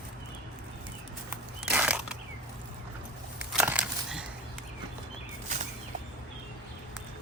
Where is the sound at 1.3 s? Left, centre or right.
Centre.